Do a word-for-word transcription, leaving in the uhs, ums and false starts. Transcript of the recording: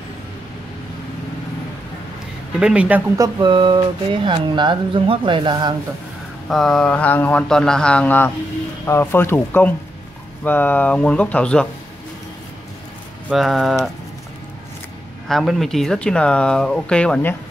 Thì bên mình đang cung cấp uh, cái hàng lá dương hoắc này là hàng uh, hàng hoàn toàn là hàng uh, phơi thủ công và nguồn gốc thảo dược, và hàng bên mình thì rất chi là ok các bạn nhé.